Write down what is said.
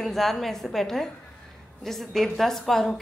इंतजार में ऐसे बैठा है जैसे देवदास पारो।